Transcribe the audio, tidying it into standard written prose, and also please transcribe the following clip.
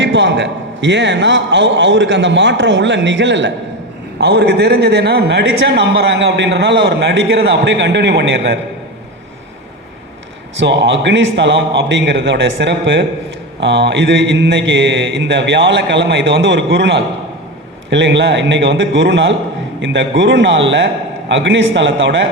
நடிப்பாங்க. ஏன்னா அவருக்கு அந்த மாற்றம் உள்ள நிகழலை. அவருக்கு தெரிஞ்சது என்ன, நடித்தா நம்புறாங்க அப்படின்றனால அவர் நடிக்கிறதை அப்படியே கண்டினியூ பண்ணிடுறாரு. ஸோ அக்னிஸ்தலம் அப்படிங்கிறதோட சிறப்பு இது. இன்னைக்கு இந்த வியாழக்கிழமை, இது வந்து ஒரு குருநாள் இல்லைங்களா? இன்னைக்கு வந்து குருநாள். இந்த குருநாளில் அக்னிஸ்தலத்தோட